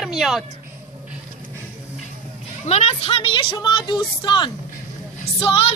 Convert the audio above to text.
میاد. من از همه شما دوستان سوال.